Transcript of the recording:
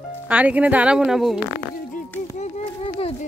আর এখানে দাঁড়াবো না বাবু।